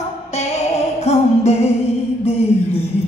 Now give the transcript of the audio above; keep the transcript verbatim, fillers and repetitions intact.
Back, come back, baby.